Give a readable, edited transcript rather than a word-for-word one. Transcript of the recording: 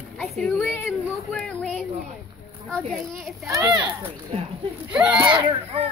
I threw it and look where it landed. Oh, dang it, it fell.